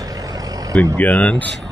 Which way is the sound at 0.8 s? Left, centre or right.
Centre.